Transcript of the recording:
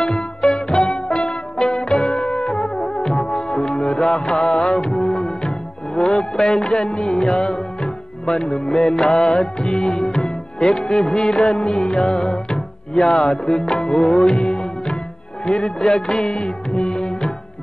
सुन रहा हूँ वो पैंजनिया, बन में नाची एक हिरनिया, याद खोई फिर जगी थी।